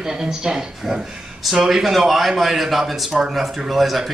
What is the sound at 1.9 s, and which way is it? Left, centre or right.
Speech, centre.